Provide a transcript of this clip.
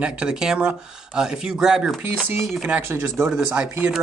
Connect to the camera. If you grab your PC, you can actually just go to this IP address.